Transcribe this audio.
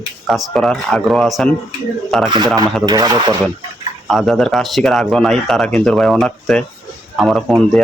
কাজ করার আগ্রহ আছেন তারা কিন্তু আমার সাথে যোগাযোগ করবেন। আর যাদের কাজ শেখার আগ্রহ নাই তারা কিন্তু ভাই অনাক্তে আমার ফোন দিয়ে।